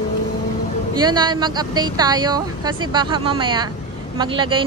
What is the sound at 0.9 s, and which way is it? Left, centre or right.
A woman's voice, centre.